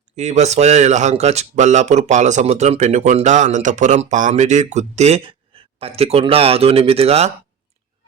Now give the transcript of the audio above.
ఈ bus via Yelahanka, Chikballapur, పాలసముద్రం, Penukonda, Anantapuram, Pamidi, గుత్తి, పత్తికొండ, ఆదోని మీదుగా.